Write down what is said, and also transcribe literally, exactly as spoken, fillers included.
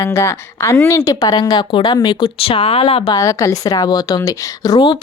అన్నింటి పరంగా కూడా మీకు చాలా బాగా కలిసి రాబోతుంది. రూపు.